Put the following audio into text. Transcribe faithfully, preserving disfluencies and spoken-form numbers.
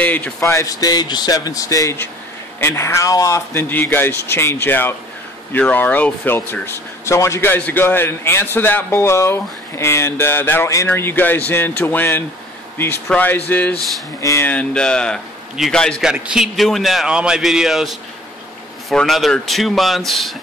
A five stage, a seven stage, and how often do you guys change out your R O filters? So I want you guys to go ahead and answer that below, and uh, that'll enter you guys in to win these prizes. And uh, you guys got to keep doing that on my videos for another two months.